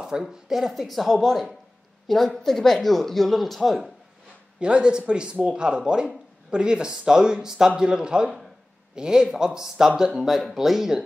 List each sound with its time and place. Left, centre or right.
0.2 s speech: centre
4.6 s speech: centre